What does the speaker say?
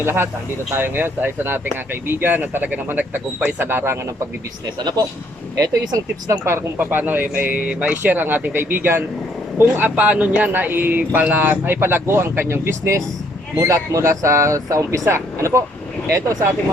Lahat, andito tayo ngayon sa isa nating kaibigan na talaga naman nagtagumpay sa larangan ng pagbibisnes. Ano po? Ito isang tips lang para kung paano may share ang ating kaibigan kung paano niya naipalago ang kanyang business mula sa umpisa. Ano po? Ito sa ating